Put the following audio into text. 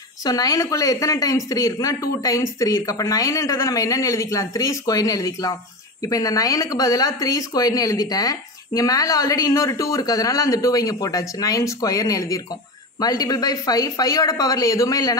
So 9க்குள்ளே எத்தனை times 3 இருக்குன்னா 2 times 3 இருக்குது. அப்போ 9ன்றதை நம்ம என்னென்னு எழுதிக்கலாம்? 3 ஸ்கொயர்னு எழுதிக்கலாம். இப்போ இந்த 9க்கு பதிலாக 3 ஸ்கொயர்னு எழுதிட்டேன். இங்கே மேலே ஆல்ரெடி இன்னொரு 2 இருக்குது, அதனால அந்த 2 இங்கே போட்டாச்சு. 9 ஸ்கொயர்னு எழுதியிருக்கோம். மல்டிபிள் பை 5, 5ஓட பவரில் எதுவுமே இல்லைன்னா.